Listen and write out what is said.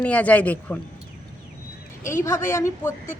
নেওয়া যায় দেখুন। এইভাবেই আমি প্রত্যেক।